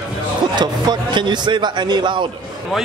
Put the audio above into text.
What the fuck? Can you say that any louder? Why are